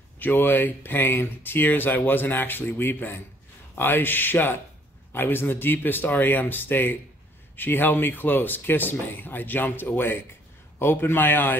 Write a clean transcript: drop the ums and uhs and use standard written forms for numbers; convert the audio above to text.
Joy, pain, tears I wasn't actually weeping. Eyes shut, I was in the deepest REM state. She held me close, kissed me. I jumped awake. Opened my eyes.